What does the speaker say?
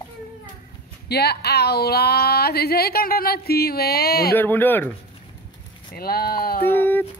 Ya Allah, Zai kan rono diwe. Mundur, mundur. Hello. Tit.